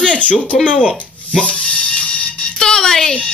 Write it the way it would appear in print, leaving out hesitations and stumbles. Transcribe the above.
Sljedeću, kome ovo? Tovari!